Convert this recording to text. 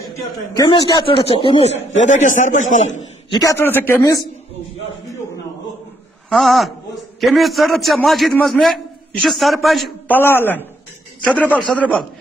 कमीज क्या ژٔٹِتھ ژےٚ कमीज? ये देखिए सरपंच पला, ये क्या ژٔٹِتھ ژےٚ कमीज? हाँ, कमीज ژٔٹِتھ ژےٚ मस्जिद मंज مےٚ। यह सरपंच पलालन सदरबल।